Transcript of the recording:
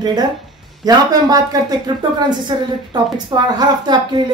Trader. यहाँ पे हम बात करते हैं क्रिप्टो करेंसी से रिलेटेड टॉपिक्स पर। हर हफ्ते आपके लिए।